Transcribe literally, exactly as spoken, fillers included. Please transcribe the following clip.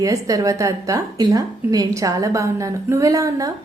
Years తర్వాత అత్త ఇలా నేను చాలా బాగున్నాను, నువ్వెలా ఉన్నావు?